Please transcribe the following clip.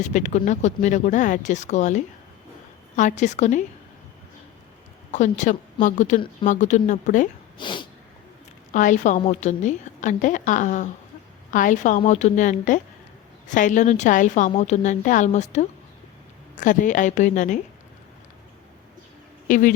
పెట్టుకున్న కొత్తిమీర కూడా యాడ్ చేసుకోవాలి. యాడ్ చేసుకొని కొంచెం మగ్గుతున్నప్పుడే ఆయిల్ ఫామ్ అవుతుంది. అంటే ఆయిల్ ఫామ్ అవుతుంది అంటే సైడ్లో నుంచి ఆయిల్ ఫామ్ అవుతుందంటే ఆల్మోస్ట్ కర్రీ అయిపోయిందని. ఈ వీడియో.